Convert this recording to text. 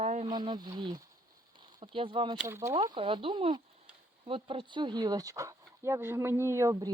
На дві. От я з вами зараз балакаю, а думаю от про цю гілочку. Як же мені її обрізати?